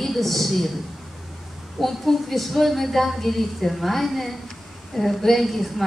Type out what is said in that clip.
ליבעס-שיר. און פונקט ווי שלמה דיין געליבטער מיינע, ברענג איך.